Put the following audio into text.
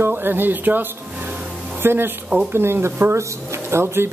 And he's just finished opening the first LGBT.